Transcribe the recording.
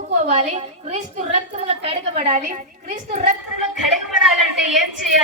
కోవాలి, క్రీస్తు రక్తములో కడగబడాలి. క్రీస్తు రక్తంలో కడగబడాలంటే ఏం చేయాలి?